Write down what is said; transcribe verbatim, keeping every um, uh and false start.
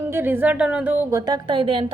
ನಿಮಗೆ ರಿಸಲ್ಟ್ ಅನ್ನೋದು ಗೊತ್ತಾಗ್ತಾ ಇದೆ ಅಂತ.